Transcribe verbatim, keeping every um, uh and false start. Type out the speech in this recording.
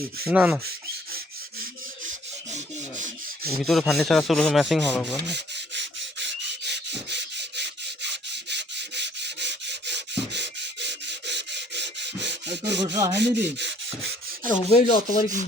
না না, ভিতরে ফার্নিচার আছে, ওগুলো ম্যাচিং হলো না। তোর ঘোষণা হয়নি রে? আরে হবেই অতবারই।